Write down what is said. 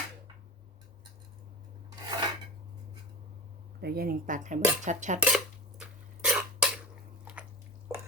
เดี๋ยวยายหนิงตัดให้เบิ่งชัดๆ